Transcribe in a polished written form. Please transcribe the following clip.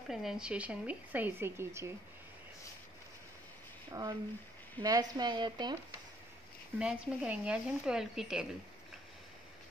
Pronunciation भी सही से कीजिए। और मैथ्स में आ जाते हैं। मैथ्स में करेंगे आज हम 12 की टेबल।